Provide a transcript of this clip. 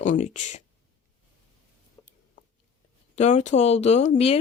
13. 4 oldu. 1.